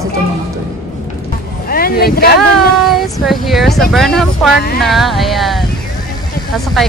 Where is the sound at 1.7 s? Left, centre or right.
Left.